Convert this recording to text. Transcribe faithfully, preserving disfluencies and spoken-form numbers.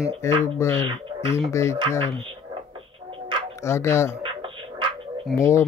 Everybody in Bay County. I got more.